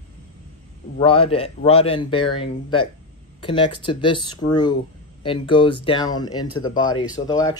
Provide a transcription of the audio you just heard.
rod end bearing that connects to this screw and goes down into the body. So they'll